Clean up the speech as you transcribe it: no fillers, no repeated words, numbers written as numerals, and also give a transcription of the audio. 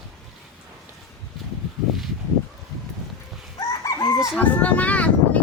এই যে শালুক।